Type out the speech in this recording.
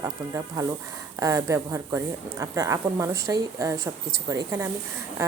আপনারা ভালো ব্যবহার করে, আপনার আপন মানুষরাই সব কিছু করে। এখানে আমি